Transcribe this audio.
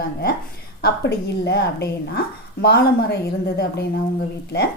அப்படி இல்லை அப்படின்னா வாழை மரம் இருந்தது அப்படின்னா உங்கள் வீட்டில்.